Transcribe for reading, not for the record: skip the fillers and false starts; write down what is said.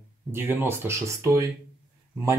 96-й.